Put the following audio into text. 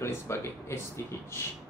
Sebagai STH.